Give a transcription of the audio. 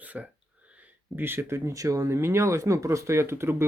Все. Більше тут нічого не мінялось. Ну, просто я тут робив.